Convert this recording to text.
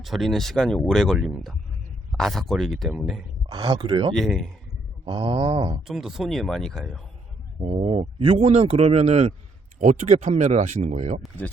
절이는 시간이 오래 걸립니다. 아삭거리기 때문에. 아, 그래요? 예. 아, 좀 더 손이 많이 가요. 오, 요거는 그러면은 어떻게 판매를 하시는 거예요? 이제.